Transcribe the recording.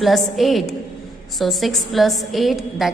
Plus 8. So 6 plus 8, that